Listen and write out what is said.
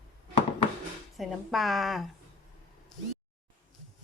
ใส่น้ำปลา